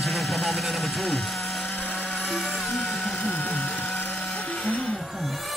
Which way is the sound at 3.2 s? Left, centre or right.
Left.